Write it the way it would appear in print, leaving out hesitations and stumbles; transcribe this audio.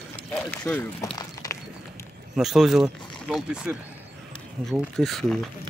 А что? На что взяла? Желтый сыр. Желтый сыр.